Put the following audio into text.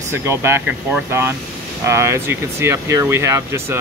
To go back and forth on. As you can see up here, we have just a